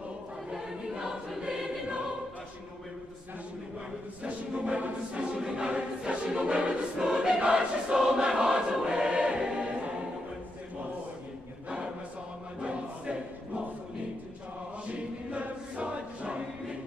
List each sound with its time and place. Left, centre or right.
0.5 s choir: centre
4.2 s music: right
5.4 s choir: centre
12.5 s choir: right
14.9 s choir: right